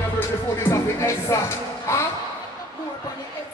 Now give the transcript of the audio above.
Bring the food is of the extra. Huh?